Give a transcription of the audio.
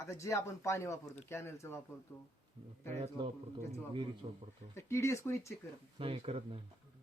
आता जे आपण पाणी वापरतो, कॅनलचं वापरतो, तळ्यातलं वापरतो, त्याचं विहिरीचं वापरतो. तर TDS कोणी चेक करत नाही. नाही, करत नाही.